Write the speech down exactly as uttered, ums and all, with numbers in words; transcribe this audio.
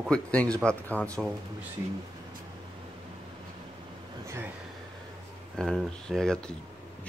Quick things about the console. Let me see. Okay. And see, I got the